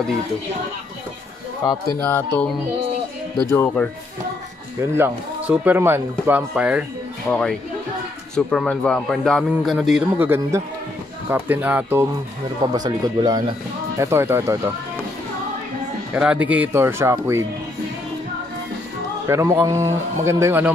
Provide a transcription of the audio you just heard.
Dito. Captain Atom, The Joker. Yun lang. Superman, Vampire. Okay. Superman, Vampire. Ang daming ano dito, magaganda. Captain Atom. Meron pa ba sa likod? Wala na. Ito. Eradicator, Shockwave. Pero mukhang maganda yung ano,